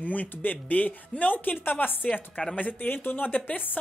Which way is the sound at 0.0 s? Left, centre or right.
Left.